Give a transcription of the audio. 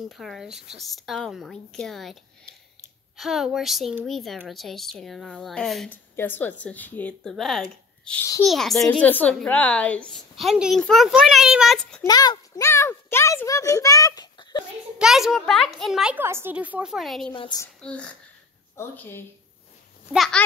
Part is just, oh my god. Oh, worst thing we've ever tasted in our life. And guess what? Since she ate the bag, she has to do a surprise. I'm doing 4 Fortnite emotes. No, no, guys, we'll be back. Guys, we're back, and Michael has to do 4 Fortnite emotes. Ugh. Okay. That I.